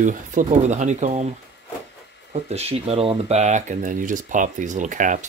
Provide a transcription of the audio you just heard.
You flip over the honeycomb, put the sheet metal on the back, and then you just pop these little caps.